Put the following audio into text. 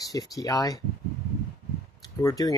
650i. We're doing